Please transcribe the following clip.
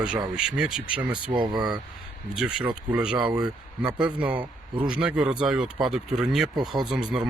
Leżały śmieci przemysłowe, gdzie w środku leżały na pewno różnego rodzaju odpady, które nie pochodzą z normalnego.